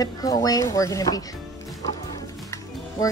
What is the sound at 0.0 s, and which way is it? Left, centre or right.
A woman's voice, centre.